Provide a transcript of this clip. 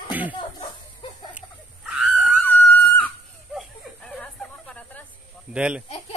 Dele.